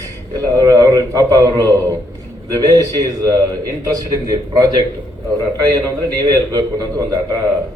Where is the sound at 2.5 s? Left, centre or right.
Right.